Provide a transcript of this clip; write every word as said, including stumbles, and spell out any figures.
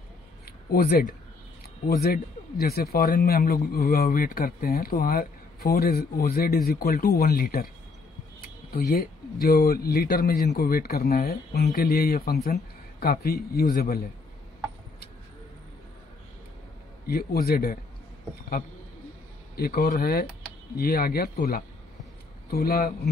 OZ, OZ जैसे foreign में हम लोग वेट करते हैं तो वहाँ four O Z is equal to one litre. तो ये जो लीटर में जिनको वेट करना है उनके लिए ये फंक्शन काफ़ी यूजेबल है। ये ओजेड है। अब एक और है, ये आ गया तोला। तोला।